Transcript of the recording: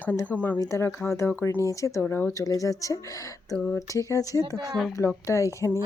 এখন দেখো মামিতারাও খাওয়া দাওয়া করে নিয়েছে, তো ওরাও চলে যাচ্ছে। তো ঠিক আছে, তো আমার ব্লগটা এখানেই।